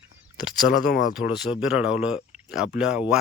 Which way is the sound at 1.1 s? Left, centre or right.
Centre.